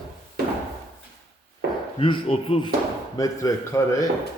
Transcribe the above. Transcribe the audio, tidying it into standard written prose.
130 metrekare.